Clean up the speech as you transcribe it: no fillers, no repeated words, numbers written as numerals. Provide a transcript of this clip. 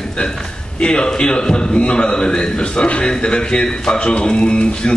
Io non vado a vedere personalmente perché faccio un